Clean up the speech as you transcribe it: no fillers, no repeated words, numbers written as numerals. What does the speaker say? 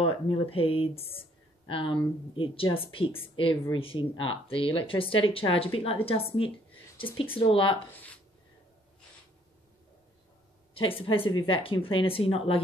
Millipedes, it just picks everything up. The electrostatic charge, a bit like the DustMitt, just picks it all up. Takes the place of your vacuum cleaner so you're not lugging.